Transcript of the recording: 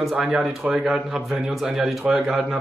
Uns ein Jahr die Treue gehalten habt, wenn ihr uns ein Jahr die Treue gehalten habt.